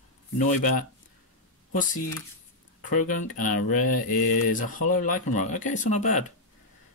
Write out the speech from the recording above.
Noibat, Horsea, Croagunk, and our rare is a Holo Lycanroc. Okay, so not bad.